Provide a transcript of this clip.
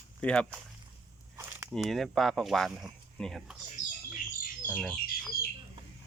พี่ครับ นี่ในปลาผักหวานครับ นี่ครับ อันหนึ่ง